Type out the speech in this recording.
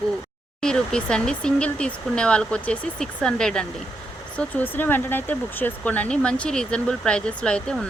Rupees అండి. Single తీసుకునే వాళ్ళకి వచ్చేసి 600 అండి. సో చూసిన వెంటనే అయితే బుక్ చేసుకోండి. మంచి రీజనబుల్ ప్రైజెస్లో అయితే ఉన్నాయి.